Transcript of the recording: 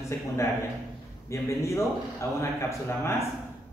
Secundaria. Bienvenido a una cápsula más.